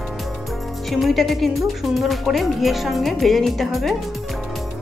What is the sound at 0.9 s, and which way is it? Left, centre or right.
Speech, centre.